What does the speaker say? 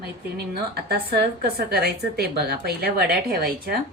मैत्रिणींनो, आता सर्व कसं करायचं ते बघा. पहिल्या वड्या ठेवायच्या.